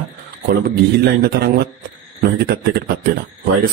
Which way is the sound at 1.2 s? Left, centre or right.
Right.